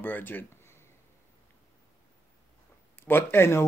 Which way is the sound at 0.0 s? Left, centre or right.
Left.